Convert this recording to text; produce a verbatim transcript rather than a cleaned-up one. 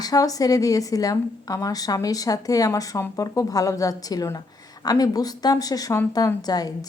আশাও ছেড়ে দিয়েছিলাম। আমার স্বামীর সাথে আমার সম্পর্ক ভালো যাচ্ছিল না। আমি বুঝতাম সে সন্তান চায়।